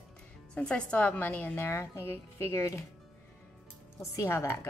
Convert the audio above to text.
Since I still have money in there, I figured we'll see how that goes.